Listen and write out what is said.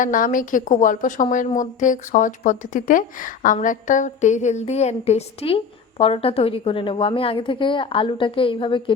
না মেখে খুব অল্প সময়ের মধ্যে সহজ পদ্ধতিতে আমরা একটা healthy and tasty পরোটা তৈরি করে নেব। আমি আগে থেকে আলুটাকে এইভাবে কেটে